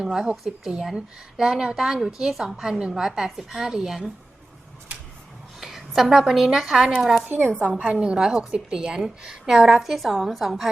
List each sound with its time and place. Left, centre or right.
0.0 s speech: centre
5.5 s a woman's voice: centre
7.5 s a woman's voice: right
7.9 s speech: centre